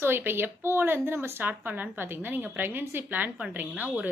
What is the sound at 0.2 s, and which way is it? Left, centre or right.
A woman's voice, right.